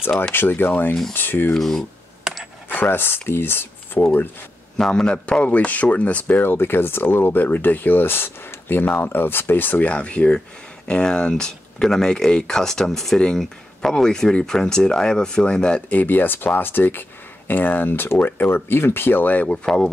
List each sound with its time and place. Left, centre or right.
0.3 s speech: left
1.5 s speech: centre
2.7 s speech: left
4.7 s a man's voice: centre; by 6.5 s left
6.5 s speech: left
9.8 s a man's voice: left
15.9 s speech: left
19.2 s speech: left
19.6 s speech: centre